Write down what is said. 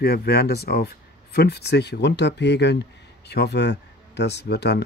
Wir werden das auf 50 runterpegeln. Ich hoffe, das wird dann